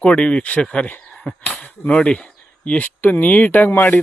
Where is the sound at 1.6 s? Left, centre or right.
Left.